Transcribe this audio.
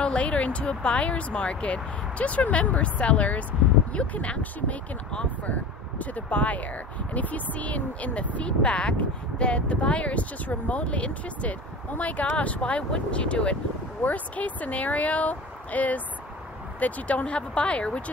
Later into a buyer's market. Just remember, sellers, you can actually make an offer to the buyer. And if you see in the feedback that the buyer is just remotely interested, oh my gosh, why wouldn't you do it? Worst case scenario is that you don't have a buyer, which